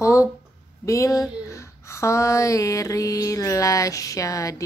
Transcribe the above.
Hubbil khairi lasyadid.